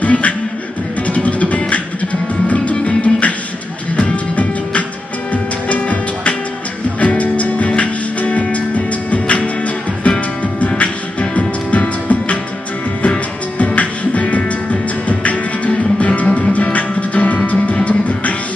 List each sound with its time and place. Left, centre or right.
0.0 s beatboxing: left
1.0 s music: left
3.0 s beatboxing: left
3.9 s music: left